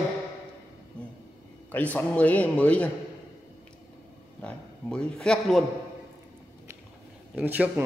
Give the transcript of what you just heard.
Cái xoắn mới mới nha. Đấy, mới khép luôn. Những chiếc.